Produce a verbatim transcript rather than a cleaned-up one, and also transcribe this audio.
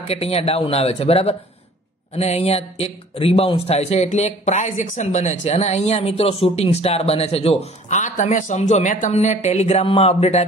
Market અહીંયા down આવે છે, બરાબર? અને અહીંયા એક રિબાઉન્સ થાય છે, એટલે એક પ્રાઇસ એક્શન બને છે અને અહીંયા મિત્રો શૂટિંગ સ્ટાર બને છે. જો આ તમે સમજો, મેં તમને ટેલિગ્રામમાં અપડેટ.